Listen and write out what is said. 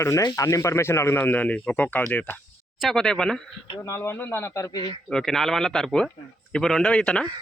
ఉన్నాయి. అన్ని ఇన్ఫర్మేషన్ అడుగుదాం అండి ఒక్కొక్క దేవత. కొత్త పనా? 4 వందలు ఉందన్న తరపు ఇది. ఓకే, 4 వందల తరపు. ఇప్పుడు రెండవ ఈతనా?